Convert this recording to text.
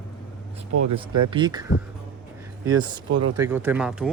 Spory sklepik. Jest sporo tego tematu.